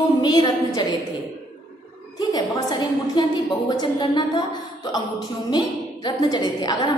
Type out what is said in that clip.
में रत्न जड़े थे। ठीक है, बहुत सारी अंगूठियां थी, बहुवचन करना था तो अंगूठियों में रत्न जड़े थे। अगर हम